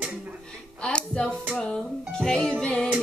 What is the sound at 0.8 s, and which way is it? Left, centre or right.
Music, centre.